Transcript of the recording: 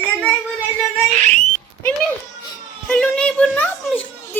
Hello Neighbor, Hello Neighbor. Emir, Hello Neighbor ne yapmış?